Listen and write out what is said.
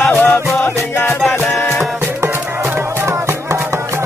Wo bo be nga bala.